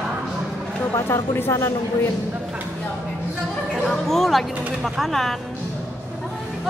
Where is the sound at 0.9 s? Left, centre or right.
Left.